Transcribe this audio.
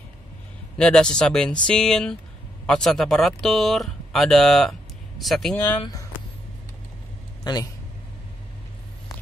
Ini ada sisa bensin, outside temperatur, ada settingan. Nah nih.